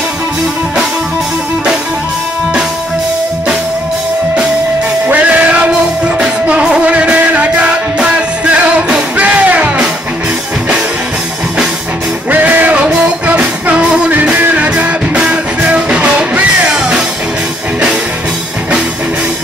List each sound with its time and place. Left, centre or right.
5.0 s music: right
12.3 s music: right
14.1 s music: right